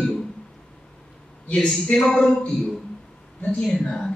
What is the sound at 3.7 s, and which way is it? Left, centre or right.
Speech, centre.